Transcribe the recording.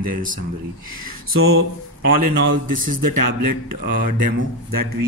There is summary. So all in all, this is the tablet demo that we